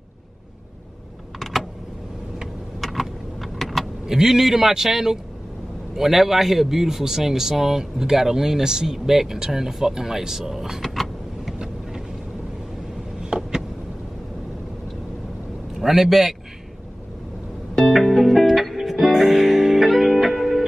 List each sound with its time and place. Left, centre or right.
1.4 s computer keyboard: centre
2.4 s vehicle: centre
4.0 s speech: centre
11.5 s vehicle: centre
13.2 s a sound: right
15.8 s a man's voice: centre
17.7 s music: centre